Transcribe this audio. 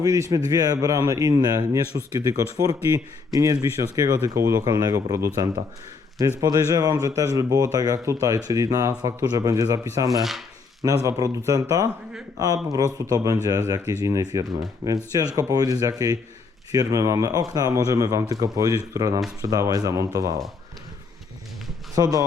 Zamówiliśmy dwie bramy inne, nie szóstki, tylko czwórki i nie z Wiśniowskiego, tylko u lokalnego producenta. Więc podejrzewam, że też by było tak jak tutaj, czyli na fakturze będzie zapisane nazwa producenta, a po prostu to będzie z jakiejś innej firmy. Więc ciężko powiedzieć, z jakiej firmy mamy okna, możemy Wam tylko powiedzieć, która nam sprzedała i zamontowała. Co do